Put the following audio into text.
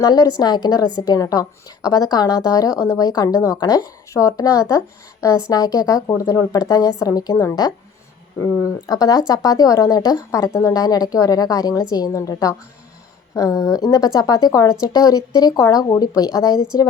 നല്ലൊരു സ്നാക്കിന്റെ റെസിപ്പിയാണ് കേട്ടോ. അപ്പോൾ അത് കാണാത്തവർ ഒന്ന് പോയി കണ്ടു നോക്കണേ. ഷോർട്ടിനകത്ത് സ്നാക്കൊക്കെ കൂടുതൽ ഉൾപ്പെടുത്താൻ ഞാൻ ശ്രമിക്കുന്നുണ്ട്. അപ്പോൾ അതാ ചപ്പാത്തി ഓരോന്നായിട്ട് പരത്തുന്നുണ്ട്. അതിനിടയ്ക്ക് ഓരോരോ കാര്യങ്ങൾ ചെയ്യുന്നുണ്ട് കേട്ടോ. ഇന്നിപ്പോൾ ചപ്പാത്തി കുഴച്ചിട്ട് ഒരു ഇത്തിരി കുഴ കൂടിപ്പോയി. അതായത് ഇച്ചിരി.